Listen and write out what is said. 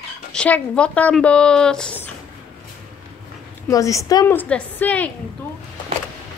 Chega, voltamos. Nós estamos descendo.